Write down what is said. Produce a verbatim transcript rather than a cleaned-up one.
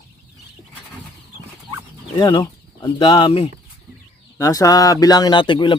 Ayan oh, ang dami. Nasa bilangin natin kung ilang